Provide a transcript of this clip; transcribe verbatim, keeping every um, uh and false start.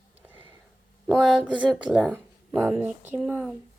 No jak zwykle mam jaki mam.